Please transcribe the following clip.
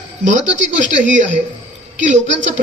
महत्वाची गोष्ट ही आहे की लोकांचा.